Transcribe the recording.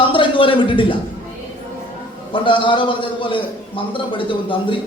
തന്ത്രം ഇന്നുവരെ വിട്ടിട്ടില്ല. പണ്ട് ആരോ പറഞ്ഞതുപോലെ മന്ത്രം പഠിച്ചവൻ തന്ത്രി.